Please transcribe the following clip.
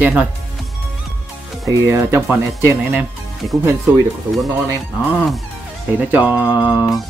Thôi. Thì trong phần exchange này anh em thì cũng hên xui được cầu thủ ngon anh em. Đó thì nó cho.